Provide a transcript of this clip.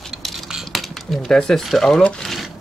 And this is the outlook.